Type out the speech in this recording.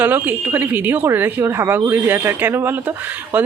চলো একটুখানি ভিডিও করে রাখি ওর হামাগুড়ি দেওয়াটা, কেন বলো তো?